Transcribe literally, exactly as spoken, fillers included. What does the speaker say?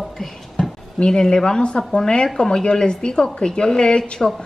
Ok. Miren, le vamos a poner, como yo les digo, que yo le echo.